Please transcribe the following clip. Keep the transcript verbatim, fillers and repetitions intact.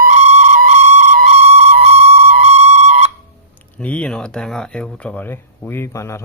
နီးရင်တော့အသံကအဲဟိုထွက်ပါတယ်ဝေးမှနား။